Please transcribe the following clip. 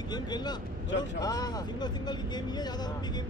Game खेलना। हाँ। Single single की गेम ही है, ज्यादा लंबी गेम।